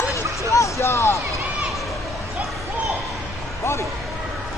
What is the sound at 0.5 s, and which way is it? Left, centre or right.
Speech, left.